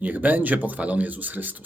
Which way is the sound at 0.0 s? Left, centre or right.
Right.